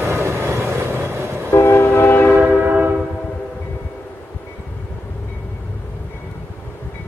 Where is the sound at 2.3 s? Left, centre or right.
Right.